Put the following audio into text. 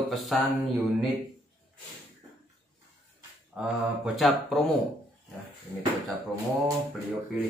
Pesan unit bocap promo ya, unit bocap promo, beliau pilih.